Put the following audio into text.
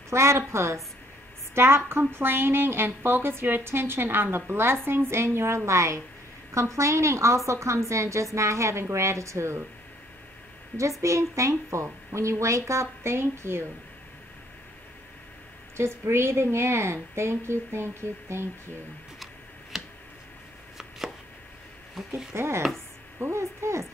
Platypus. Stop complaining and focus your attention on the blessings in your life. Complaining also comes in just not having gratitude. Just being thankful. When you wake up, thank you. Just breathing in. Thank you, thank you, thank you. Look at this. Who is this?